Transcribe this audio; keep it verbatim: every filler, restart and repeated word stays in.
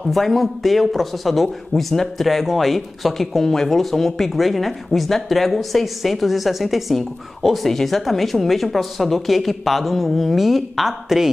Vai manter o processador, o Snapdragon aí, só que com uma evolução, um upgrade, né? O Snapdragon seiscentos e sessenta e cinco, ou seja, exatamente o mesmo processador que é equipado no Mi A três.